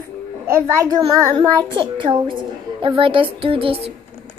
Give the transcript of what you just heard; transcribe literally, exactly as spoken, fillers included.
If I do my, my tiptoes, if I just do this.